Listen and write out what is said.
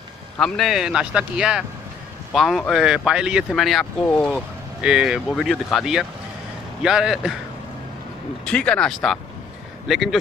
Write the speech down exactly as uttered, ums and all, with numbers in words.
हमने नाश्ता किया है, पाँव पाए लिए थे, मैंने आपको ए, वो वीडियो दिखा दी है। यार ठीक है नाश्ता, लेकिन जो।